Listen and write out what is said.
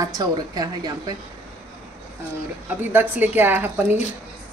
अच्छा हो रखा है यहाँ पे। और अभी दक्ष लेके आया है पनीर।